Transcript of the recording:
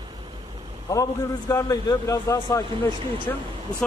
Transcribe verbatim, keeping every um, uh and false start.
Hava bugün rüzgarlıydı. Biraz daha sakinleştiği için bu